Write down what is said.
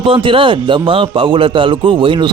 ಅಂತೀರಾ? ನಮ್ಮ ಪಾವಗಡ ತಾಲೂಕು ವೈನು.